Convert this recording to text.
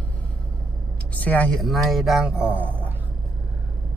Xe hiện nay đang ở.